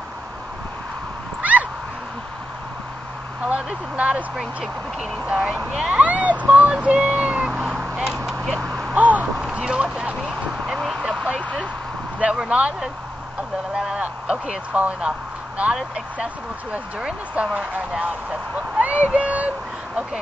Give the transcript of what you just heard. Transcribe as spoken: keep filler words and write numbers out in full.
Ah! Hello, this is not a spring chick, the bikinis are. And yes, fall is here! And get, oh, do you know what that means? It means that places that were not as, okay, it's falling off, not as accessible to us during the summer are now accessible again. Okay.